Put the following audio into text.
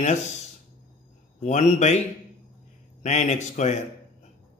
Minus 1 by 9x square.